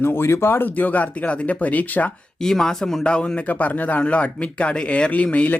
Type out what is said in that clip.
ഒരുപാട് ഉദ്യോഗാർത്ഥികൾ അതിന്റെ പരീക്ഷ ഈ മാസം ഉണ്ടാവും എന്നൊക്കെ പറഞ്ഞതാണല്ലോ. Admit card early mail.